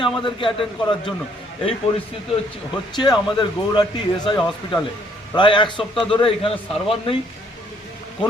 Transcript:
আমাদেরকে অ্যাটেন্ড করার জন্য। এই পরিস্থিতি হচ্ছে আমাদের গৌরহাটি এসআই হসপিটালে। প্রায় এক সপ্তাহ ধরে এখানে সার্ভার নেই। কোনো।